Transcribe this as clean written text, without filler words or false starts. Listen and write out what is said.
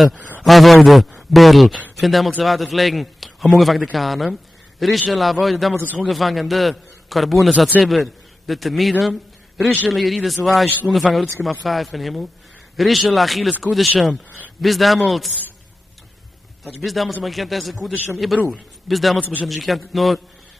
לעבודה, בערל, פון דעמאלטס און ווייטער פלעגן, האבן אנגעפאנגען די כהנים, ראשון לעבודה, דעמאלטס האט זיך אנגעפאנגען די קרבנות הציבור, די תמידים, ראשון לירידת האש, ס'איז אנגעפאנגען אראפצוקומען א פייער פון הימל, ראשון לאכילת קדשים, ביז דעמאלטס, טייטש ביז דעמאלטס האט מען געקענט עסן קדשים איבעראל, ביז דעמאלטס האט מען שוין נישט געקענט נאר.